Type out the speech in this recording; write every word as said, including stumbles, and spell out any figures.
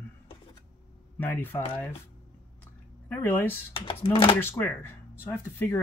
ninety-five. And I realize it's millimeter squared. So I have to figure